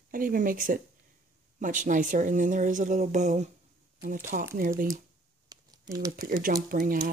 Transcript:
That even makes it much nicer. And then there is a little bow on the top near the where you would put your jump ring at.